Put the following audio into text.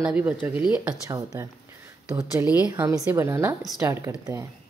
भी बच्चों के लिए अच्छा होता है। तो चलिए हम इसे बनाना स्टार्ट करते हैं।